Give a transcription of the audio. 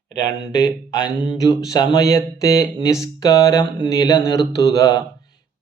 2. 5 സമയത്തെ നിസ്കാരം നിലനിർത്തുക.